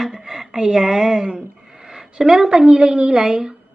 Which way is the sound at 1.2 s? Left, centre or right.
Right.